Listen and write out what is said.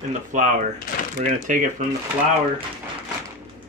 In the flour. We're going to take it from the flour.